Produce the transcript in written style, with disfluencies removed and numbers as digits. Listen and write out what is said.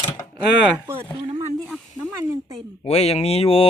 เออ เปิดดูน้ำมันดิเอาน้ำมันยังเต็ม เว้ยยังมีอยู่